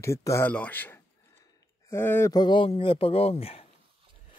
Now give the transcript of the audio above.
Titta här, Lars. Det är på gång, det är på gång.